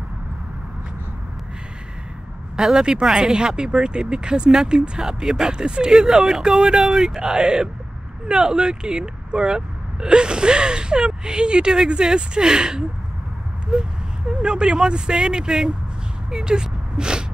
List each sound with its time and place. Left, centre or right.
2.5 s speech: centre
5.0 s speech: centre
5.5 s speech: right
7.2 s speech: right